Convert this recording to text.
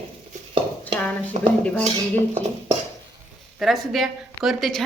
छान अशी भेंडी भाजून घ्यायची. तर असू द्या, करते छान.